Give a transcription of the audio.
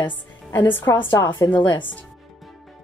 And is crossed off in the list.